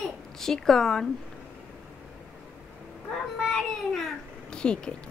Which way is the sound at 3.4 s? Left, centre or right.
Centre.